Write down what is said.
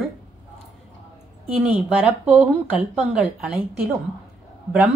இனி வரப்போகும் கல்பங்கள் அனைத்திலும்.